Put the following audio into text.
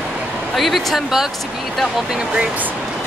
I'll give you $10 if you eat that whole thing of grapes.